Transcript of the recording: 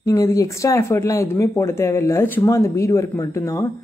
நீங்கள் இதுக்கு எக்ஸ்ட்ரா எஃபர்ட்லாம் எதுவுமே போட தேவையில்லை, சும்மா அந்த பீட் ஒர்க் மட்டும்தான்.